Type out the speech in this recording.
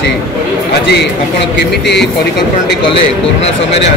ଆଜି ଆପଣ କେମିତି ପରିକଳ୍ପନାଟି କଲେ କରୋନା ସମୟରେ?